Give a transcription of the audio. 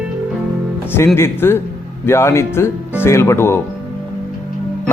சிந்தித்து தியானித்து செயல்படுவோம்.